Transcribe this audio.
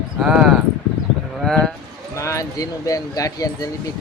હા, વાહ. માન જીનું બેન ગાંઠિયા ને જલેબી.